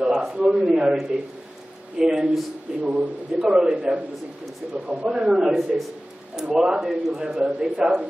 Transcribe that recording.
The last nonlinearity, and you decorrelate them using principal component analysis, and voila, there you have a data.